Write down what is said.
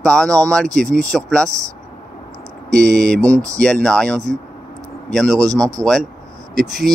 Paranormal qui est venue sur place et bon, qui elle n'a rien vu, bien heureusement pour elle. Et puis